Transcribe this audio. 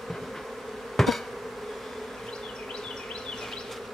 (no speech)